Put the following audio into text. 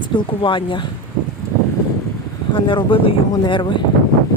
Спілкування, а не робили йому нерви.